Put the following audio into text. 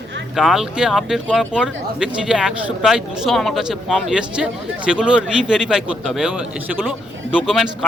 কালকে আপডেট করার পর দেখছি যে 100 প্রায় 200 আমার কাছে ফর্ম এসছে, সেগুলো রিভেরিফাই করতে হবে এবং সেগুলো ডকুমেন্টস।